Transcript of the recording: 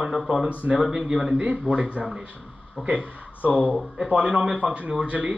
Kind of problems never been given in the board examination. Okay, so a polynomial function usually